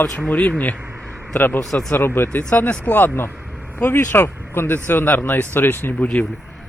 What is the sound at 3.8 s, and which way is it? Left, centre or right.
Speech, left.